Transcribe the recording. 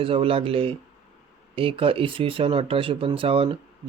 जाऊ लागले. 1 इसवी सन 1855.